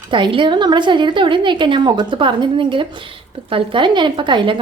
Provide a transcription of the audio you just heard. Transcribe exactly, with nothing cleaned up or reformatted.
കയ്യിൽ നമ്മുടെ ശരീരത്തെ എവിടെയും തേക്കാം. ഞാൻ മുഖത്ത് പറഞ്ഞിരുന്നെങ്കിലും ഇപ്പം തൽക്കാലം ഞാനിപ്പോൾ കയ്യിലെ.